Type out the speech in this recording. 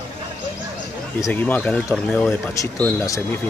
Y seguimos acá en el torneo de Pachito en la semifinal.